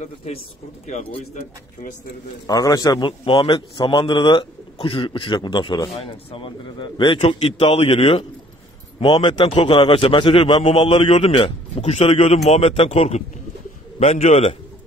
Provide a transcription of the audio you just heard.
Tesis kurduk ya abi, o yüzden kümesleri de. Arkadaşlar bu Muhammed Samandıra'da kuş uçacak bundan sonra. Aynen, Samandıra'da. Ve çok iddialı geliyor. Muhammed'den korkun arkadaşlar. Ben size söyleyeyim, ben bu malları gördüm ya. Bu kuşları gördüm, Muhammed'den korkun. Bence öyle.